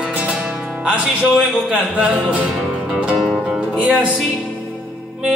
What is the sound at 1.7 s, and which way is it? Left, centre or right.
Speech, right.